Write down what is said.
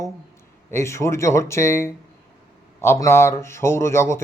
এই সূর্য হচ্ছে আপনার সৌরজগতে।